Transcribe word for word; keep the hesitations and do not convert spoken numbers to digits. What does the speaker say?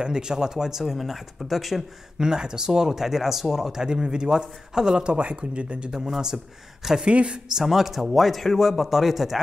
عندك شغلات وايد تسويها من ناحية ال production، من ناحية الصور وتعديل على الصور أو تعديل من الفيديوهات، هذا اللابتوب راح يكون جدا جدا مناسب. خفيف، سماكته وايد حلوة، بطاريته.